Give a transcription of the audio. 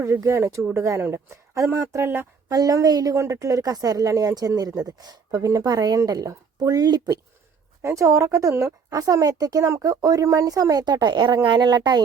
ഒഴുകുകയാണ് ചൂട് കാരണമുണ്ട്. അത് മാത്രമല്ല, നല്ല വെയിൽ കൊണ്ടിട്ടുള്ളൊരു കസേരയിലാണ് ഞാൻ ചെന്നിരുന്നത്. അപ്പോൾ പിന്നെ പറയണ്ടല്ലോ, പൊള്ളിപ്പോയി. ഞാൻ ചോറൊക്കെ തിന്നു. ആ സമയത്തേക്ക് നമുക്ക് 1 മണി സമയത്താട്ടോ ഇറങ്ങാനുള്ള ടൈം.